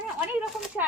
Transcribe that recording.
অনেক রকম।